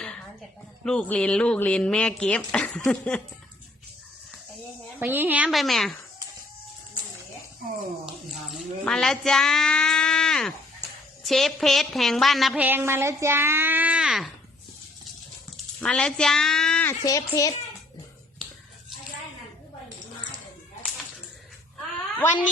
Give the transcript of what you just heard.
ลูกเรียนลูกเรียนแม่เก็บ ไปยี่แฮมไปแม่ มาแล้วจ้า เชฟเพชรแห่งบ้านนาแพงมาแล้วจ้า มาแล้วจ้า เชฟเพชร วันนี้